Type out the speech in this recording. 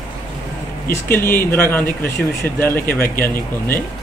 इसके लिए इंदिरा गांधी कृषि विश्वविद्यालय के वैज्ञानिकों ने